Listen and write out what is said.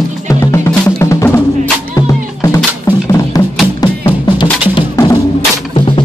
(no speech)